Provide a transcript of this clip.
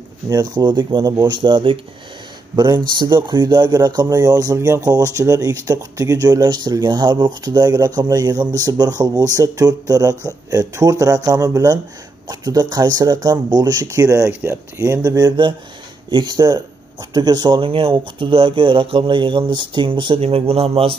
Niyat qildik, mana boshladik. Birinchisida quyidagi raqamlar yozilgan qog'ozchalar ikkita qutiga joylashtirilgan. Har bir qutidagi raqamlar yig'indisi bir xil bo'lsa, 4 raqami bilan qutida qaysi raqam bo'lishi kerak deyapti. Endi bu yerda ikkita qutiga solingan, u qutidagi raqamlar yig'indisi teng bo'lsa, demak buni hammasi.